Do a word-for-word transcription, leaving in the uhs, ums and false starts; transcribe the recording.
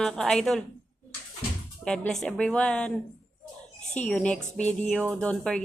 Ka-idol. God bless everyone. See you next video. Don't forget.